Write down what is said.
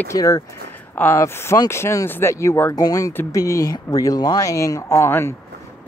Particular functions that you are going to be relying on.